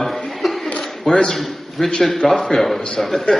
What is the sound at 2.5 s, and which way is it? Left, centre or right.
Speech, centre.